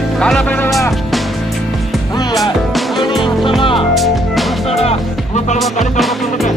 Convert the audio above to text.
Kalabhairava.